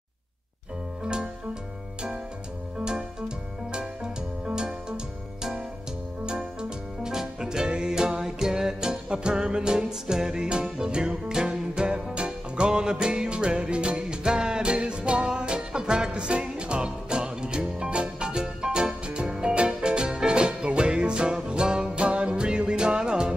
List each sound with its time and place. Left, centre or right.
1.0 s music: right
2.8 s music: right
7.0 s music: right
21.9 s music: right